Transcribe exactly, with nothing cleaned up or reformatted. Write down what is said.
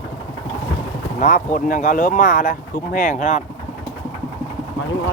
น้าฝนยังก็เริ่มมาแล้วครึ้มแห้งขนาด มาอยู่.